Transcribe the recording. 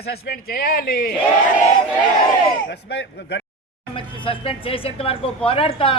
Suspend చేయాలి. Suspend చేసేంత వరకు పోరాడతాం.